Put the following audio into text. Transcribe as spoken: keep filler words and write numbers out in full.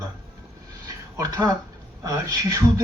অর্থাৎ শিশুদের।